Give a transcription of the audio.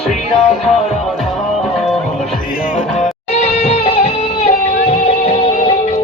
Shri Radha Radha Shri Radha.